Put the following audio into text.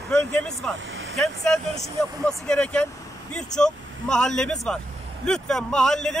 Bölgemiz var. Kentsel dönüşüm yapılması gereken birçok mahallemiz var. Lütfen mahalleleri